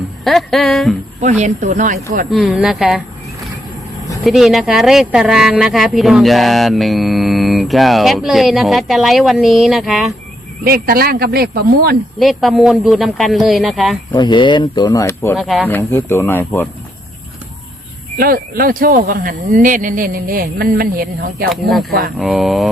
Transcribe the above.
บ่เห็นตัวน้อยโพด นะคะ ที่นี่นะคะ เลขตารางนะคะ พี่น้อง คุณยา คะ 19 แคปเลยนะคะ จะไลฟ์วันนี้นะคะ เลขตารางกับเลขประมวล เลขประมูลอยู่นำกันเลยนะคะ ว่าเห็นตัวหน่อยโพด นะคะ อย่างคือตัวหน่อยโพด เราโชว์วังหันเน่เน่เน่เน่เน่มันเห็นของเจ้ามุมกว้าง โอ้